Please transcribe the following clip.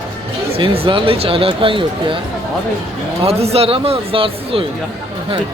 Senin zarla hiç alakan yok ya. Abi Adı zar ama zarsız oyun.